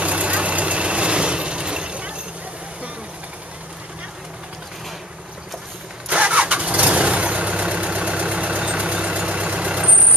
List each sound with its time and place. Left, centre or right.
0.0 s vehicle: right
6.0 s engine starting: right